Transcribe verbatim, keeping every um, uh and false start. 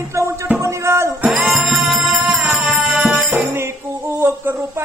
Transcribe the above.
ఇంట్లో ఉంచుకొని కాదు, నీకు ఒక్క రూపాయి.